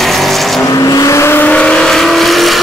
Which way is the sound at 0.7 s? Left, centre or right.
Left.